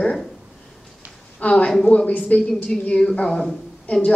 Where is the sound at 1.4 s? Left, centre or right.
Left.